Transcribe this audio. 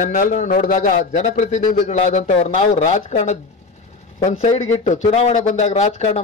ನೋಡಿದಾಗ ಜನಪ್ರತಿನಿಧಿಗಳಾದಂಥವ್ರು ನಾವು ರಾಜಕಾರಣ ಒಂದ್ ಸೈಡ್ಗಿಟ್ಟು ಚುನಾವಣೆ ಬಂದಾಗ ರಾಜಕಾರಣ.